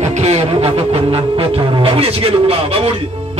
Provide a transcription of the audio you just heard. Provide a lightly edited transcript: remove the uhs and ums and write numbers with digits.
Akeeru ako konna kwetooloola. Babuulire ekigenda okubaawo, babuulire.